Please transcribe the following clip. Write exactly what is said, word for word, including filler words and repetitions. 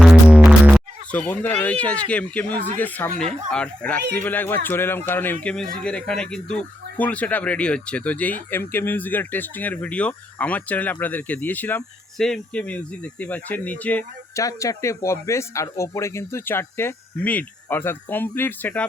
So বন্ধুরা, রয়েছে আজকে এমকে মিউজিকের সামনে, আর রাত্রিবেলা একবার চলে এলাম, কারণ এমকে মিউজিকের এখানে কিন্তু full set up ready হচ্ছে। তো যেই এমকে মিউজিকের টেস্টিংয়ের ভিডিও আমার চ্যানেলে আপনাদেরকে দিয়েছিলাম, সেই এমকে মিউজিক দেখতে পাচ্ছেন নিচে চার চারটে পপ বেস আর ওপরে কিন্তু চারটে মিড, অর্থাৎ complete set.